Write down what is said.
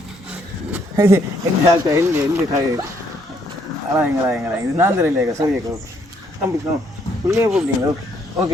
எந்த அக்கா, எந்த எந்த காய்? அதான் எங்களா எங்களா இது நான் தெரியல அக்கா. சாரி அக்கா. ஓகே தம்பி, பிள்ளைய கூப்பிட்டீங்களா? ஓகே. ஓகே.